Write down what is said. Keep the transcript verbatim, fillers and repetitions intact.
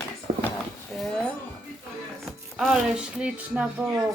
Zobaczcie. Ale śliczna.